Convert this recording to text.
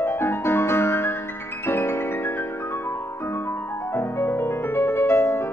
(no speech)